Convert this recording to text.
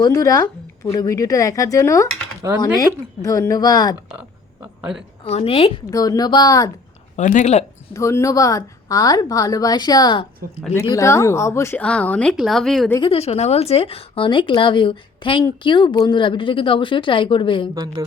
বন্ধুরা, পুরো ভিডিওটা দেখার জন্য অনেক ধন্যবাদ, অনেক ধন্যবাদ, অনেক ধন্যবাদ আর ভালোবাসা। ভিডিওটা অবশ্যই, হ্যাঁ, অনেক লাভ you. দেখে তো সোনা বলছে অনেক love you, thank you. বন্ধুরা, ভিডিওটা কিন্তু অবশ্যই ট্রাই করবে।